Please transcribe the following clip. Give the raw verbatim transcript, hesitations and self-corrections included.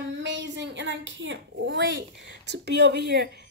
Amazing, and I can't wait to be over here.